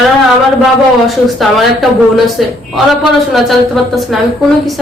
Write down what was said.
আমার বাবা অসুস্থ, আমার একটা বোন আছে, ওরা পড়াশোনা চালাতে পারতেছে না, আমি কোনো কিছু।